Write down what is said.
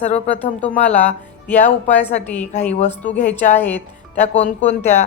सर्वप्रथम तुम्हाला या उपायासाठी काही वस्तू घ्यायच्या आहेत, त्या कोणकोणत्या?